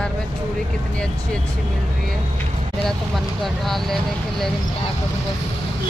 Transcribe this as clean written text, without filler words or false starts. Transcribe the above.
में चूड़ी कितनी अच्छी अच्छी मिल रही है। मेरा तो मन कर रहा लेने के, लेकिन क्या करूँ बस।